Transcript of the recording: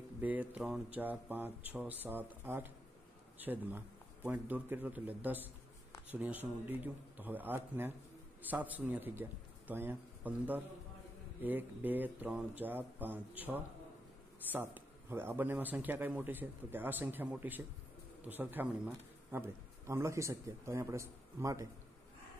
2, 3, 4, 5, 6, 7, 8 છેદમાં પોઈન્ટ દૂર કર્યો એટલે 10, 0 0 ઉડી ગયું. તો હવે 8 ને 7 0 થઈ ગયા, તો અહીંયા 15, 1, 2, 3, 4, 5, 6, 7. હવે આ બંનેમાં સંખ્યા કઈ મોટી છે? તો કે આ સંખ્યા મોટી છે. તો સરખામણીમાં આપણે આમ લખી શકીએ. તો અહીંયા આપણે માટે.